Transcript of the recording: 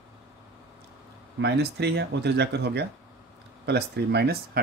-3 है, उधर जाकर हो गया +3, माइनस।